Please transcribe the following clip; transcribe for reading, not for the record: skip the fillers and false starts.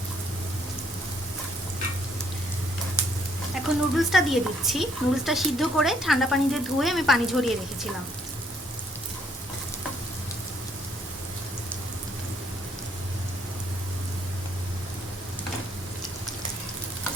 এখন নুডলসটা দিয়ে দিচ্ছি। নুডলসটা সিদ্ধ করে ঠান্ডা পানি দিয়ে ধুয়ে আমি পানি ঝরিয়ে রেখেছিলাম।